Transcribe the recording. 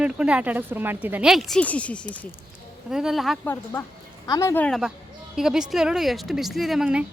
ಹಿಡ್ಕೊಂಡು ಆಟ ಆಡೋಕೆ ಶುರು ಮಾಡ್ತಿದ್ದಾನೆ. ಏಯ್, ಛೀ ಛೀ ಛೀ ಛೀ ಛೀ, ಅದರೆಲ್ಲ ಹಾಕಬಾರ್ದು. ಬಾ, ಆಮೇಲೆ ಬರೋಣ ಬಾ. ಈಗ ಬಿಸಿಲು ನೋಡು, ಎಷ್ಟು ಬಿಸಿಲಿದೆ ಮಗನೇ.